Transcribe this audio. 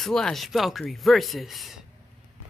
Slash Valkyrie versus.